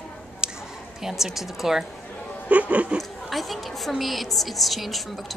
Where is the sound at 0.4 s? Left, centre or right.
Right.